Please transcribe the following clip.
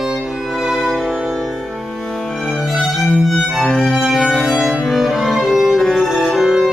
(no speech)